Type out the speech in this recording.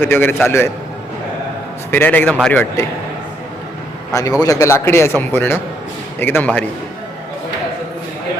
वगैरे चालू आहेत. फिरायला एकदम भारी वाटते आणि बघू शकता, लाकडी आहे संपूर्ण, एकदम भारी.